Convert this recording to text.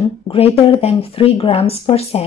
greater than 3 grams percent.